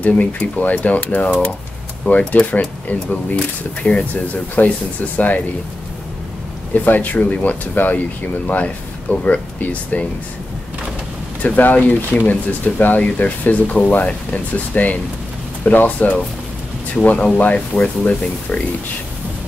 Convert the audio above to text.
Condemning people I don't know who are different in beliefs, appearances, or place in society, if I truly want to value human life over these things. To value humans is to value their physical life and sustain, but also to want a life worth living for each.